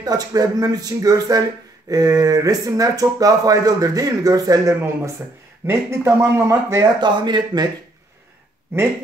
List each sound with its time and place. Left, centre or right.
0.0 s speech: right
5.7 s speech: right
7.0 s speech: right